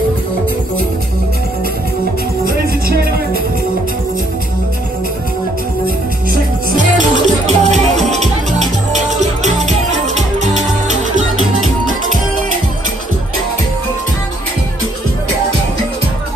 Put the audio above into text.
Ladies and gentlemen.